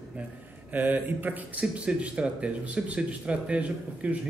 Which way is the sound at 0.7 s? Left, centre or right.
Right.